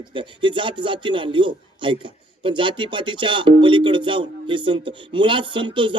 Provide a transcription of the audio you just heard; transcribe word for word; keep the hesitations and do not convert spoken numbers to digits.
ही जात जातीनं आणली हो, ऐका. पण जातीपातीच्या पलीकडे जाऊन हे संत, मुळात संत.